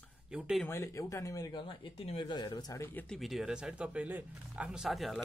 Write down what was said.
एउटै मैले एउटा न्युमेरिकलमा यति न्युमेरिकल हेरे पछाडि, यति भिडियो हेरे पछाडि तपाईँले आफ्नो साथीहरूलाई।